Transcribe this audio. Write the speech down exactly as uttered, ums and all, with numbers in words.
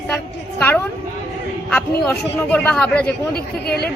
তার কারণ আপনি অশোকনগর বা হাবড়া যে কোনো দিক থেকে এলে।